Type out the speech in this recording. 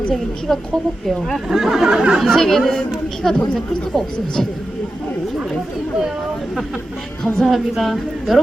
생에 키가 커볼게요. 이 생에는 키가 더 이상 클 수가 없어요, 지금. 감사합니다. 여러분.